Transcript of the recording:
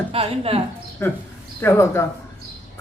ค่ะคุณตา แต่ว่าก็